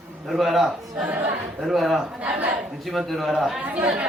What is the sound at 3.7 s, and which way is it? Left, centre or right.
Speech, right.